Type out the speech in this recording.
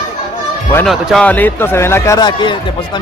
Bueno, estos chavalitos se ven la cara aquí, después.